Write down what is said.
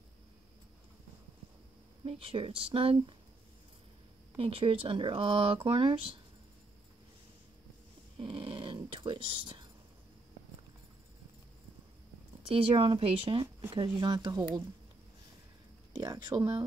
Make sure it's snug. Make sure it's under all corners. And twist. It's easier on a patient because you don't have to hold the actual mouth.